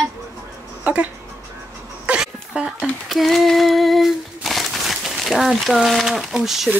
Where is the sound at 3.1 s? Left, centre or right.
Centre.